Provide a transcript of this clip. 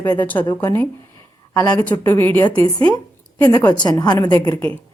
ఏదో చదువుకొని అలాగే చుట్టూ వీడియో తీసి కిందకు వచ్చాను హనుమ దగ్గరికి.